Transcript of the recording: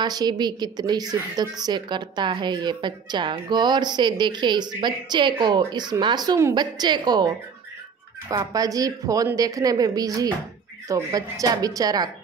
बदमाशी भी कितनी शिद्दत से करता है ये बच्चा। गौर से देखिए इस बच्चे को, इस मासूम बच्चे को। पापा जी फोन देखने में बिजी तो बच्चा बेचारा।